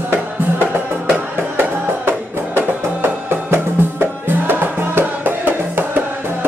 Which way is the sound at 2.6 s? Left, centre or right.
Right.